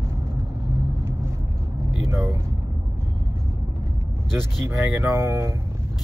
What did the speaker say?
You know, just keep hanging on.